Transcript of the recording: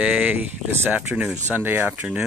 This afternoon, Sunday afternoon.